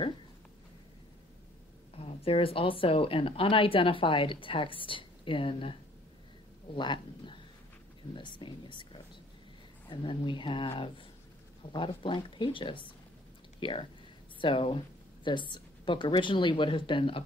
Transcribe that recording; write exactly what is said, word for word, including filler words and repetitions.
Uh, there is also an unidentified text in Latin in this manuscript. And then we have a lot of blank pages here. So this book originally would have been a